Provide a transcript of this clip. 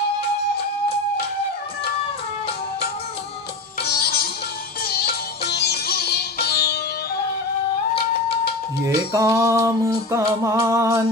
ये काम कमान।